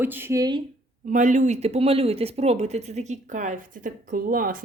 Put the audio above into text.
Очей. Малюйте, помалюйте, спробуйте, це такий кайф, це так класно.